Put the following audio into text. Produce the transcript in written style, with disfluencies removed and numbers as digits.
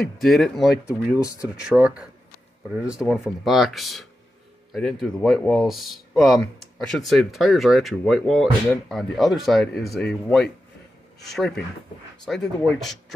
Didn't like the wheels to the truck, but it is the one from the box. I didn't do the white walls. I should say the tires are actually white wall, and then on the other side is a white striping. So I did the white